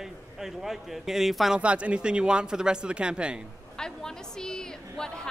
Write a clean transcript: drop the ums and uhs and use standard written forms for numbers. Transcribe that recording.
I like it. Any final thoughts? Anything you want for the rest of the campaign? I want to see what